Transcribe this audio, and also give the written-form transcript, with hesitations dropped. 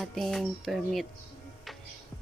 Ating permit.